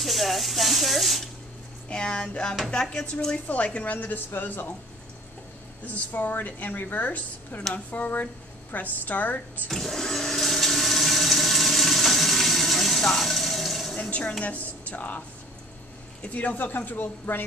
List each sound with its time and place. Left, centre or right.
0.0 s speech: centre
1.9 s speech: centre
3.4 s speech: left
6.1 s speech: left
9.7 s toilet flush: centre
14.4 s speech: left